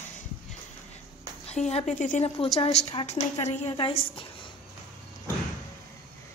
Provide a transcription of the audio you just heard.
ये अभी दीदी ने पूजा स्टार्ट नहीं करी है गाइस।